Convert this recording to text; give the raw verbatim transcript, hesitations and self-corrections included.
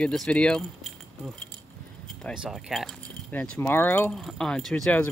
This video. Ooh, thought I saw a cat. And then tomorrow, on Tuesday, I was